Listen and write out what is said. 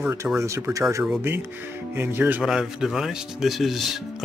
Over to where the supercharger will be, and here's what I've devised. This is